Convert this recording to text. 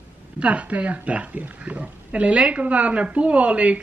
Tähtejä. Tähtiä, joo. Eli leikataan ne puoliksi.